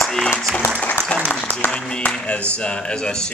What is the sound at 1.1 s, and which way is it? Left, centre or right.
Applause, left.